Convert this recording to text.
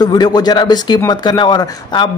तो वीडियो को जरा भी स्किप मत करना और आप।